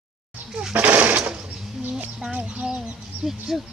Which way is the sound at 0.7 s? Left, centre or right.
Right.